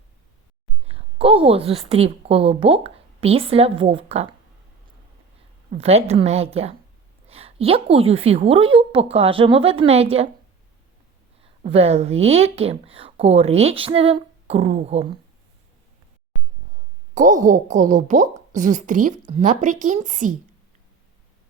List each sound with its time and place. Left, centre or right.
0.9 s a woman's voice: right
5.7 s speech: right
11.6 s speech: right
17.2 s speech: right